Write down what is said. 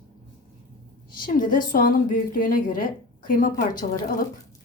Şimdi de soğanın büyüklüğüne göre kıyma parçaları alıp